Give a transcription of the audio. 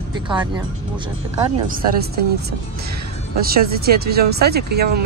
Пекарня, мужа пекарня в старой станице. Вот сейчас детей отвезем в садик, и я вам